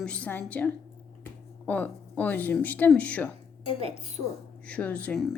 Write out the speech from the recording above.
Sence? O üzülmüş değil mi şu? Evet, su. Şu üzülmüş.